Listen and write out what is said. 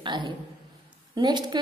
आहे. नेक्स्ट.